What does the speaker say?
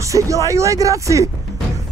Si dělají legraci!